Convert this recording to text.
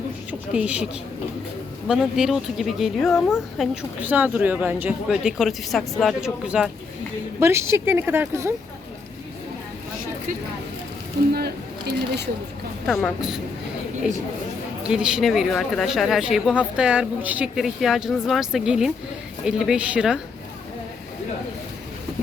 Çok değişik. Bana dereotu gibi geliyor ama hani çok güzel duruyor bence. Böyle dekoratif saksılar da çok güzel. Barış çiçekleri ne kadar kuzum? Şu 40, bunlar 55 olur. Tamam kuzum. Gelişine veriyor arkadaşlar her şeyi. Bu hafta eğer bu çiçeklere ihtiyacınız varsa gelin. 55 lira.